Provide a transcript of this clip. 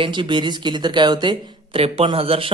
यांची बेरीज केली तर काय होते? 53,100.